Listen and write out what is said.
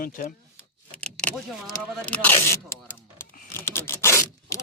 Yöntem. Kocaman arabada bir altı motor var ama. Motor işte.